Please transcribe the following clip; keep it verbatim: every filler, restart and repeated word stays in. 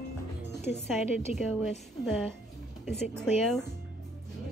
Decided to go with the, is it Cleo?